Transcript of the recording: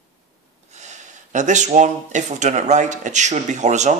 Now this one, if we've done it right, it should be horizontal.